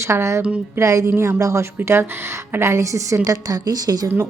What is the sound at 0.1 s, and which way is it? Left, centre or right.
A woman's voice, right.